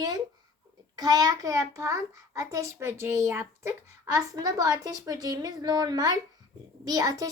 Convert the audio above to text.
Kayak yapan ateş böceği yaptık. Aslında bu ateş böceğimiz normal bir ateş.